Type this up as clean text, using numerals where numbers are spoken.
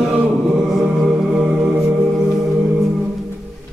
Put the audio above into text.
The world.